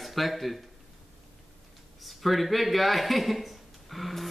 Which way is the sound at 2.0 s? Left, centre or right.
Centre.